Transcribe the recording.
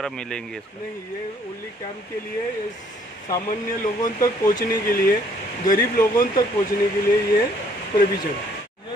मिलेंगे इसका? नहीं, ये ओनली कैंप के लिए, सामान्य लोगों तक पहुंचने के लिए, गरीब लोगों तक पहुंचने के लिए ये प्रोविजन है।